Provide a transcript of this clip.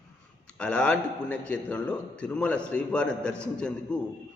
అలాంటి పుణ్యక్షేత్రంలో తిరుమల శ్రీవారిని దర్శించేందుకు.